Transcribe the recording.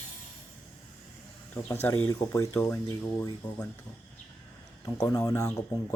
Ito, pansarili ko po ito, hindi ko ikukanto. Itong kauna-unahan ko pong.